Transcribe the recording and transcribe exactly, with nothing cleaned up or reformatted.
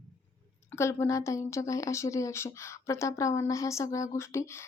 कल्पनाताईंच्या काही अशी रिॲक्शन. प्रतापरावांना ह्या सगळ्या गोष्टी.